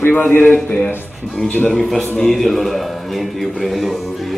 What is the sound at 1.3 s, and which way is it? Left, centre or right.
Speech, left.